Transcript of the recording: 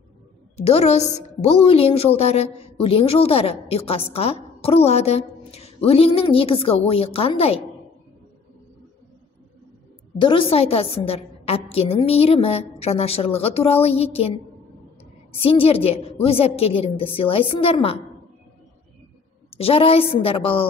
Дұрыс, бұл өлең жолдары. Өлең жолдары ұйқасқа құрылады. Өлеңнің негізгі ойы қандай? Дұрыс айтасыңдар, әпкенің мейірімі, жанашырлығы туралы екен. Сендер де өз әпкелеріңді сыйлайсыңдар ма? Жарайсыңдар, балалар.